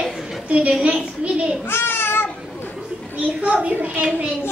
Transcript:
To the next village. We hope you have.